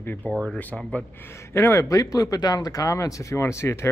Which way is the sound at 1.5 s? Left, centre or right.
Left.